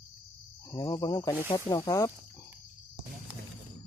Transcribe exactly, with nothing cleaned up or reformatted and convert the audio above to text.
เดี๋ยวมาเบิ่งน้ำกันอีกครับพี่น้องครับ